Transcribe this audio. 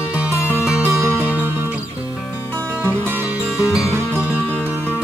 (no speech)